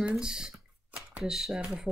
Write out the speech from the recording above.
Dus bijvoorbeeld.